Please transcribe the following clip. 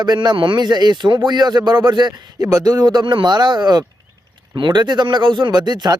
બેનના મમ્મી છે એ શું બોલ્યો છે, બરોબર છે, એ બધું જ હું તમને મારા મોઢેથી તમને કહું છું ને બધી જ.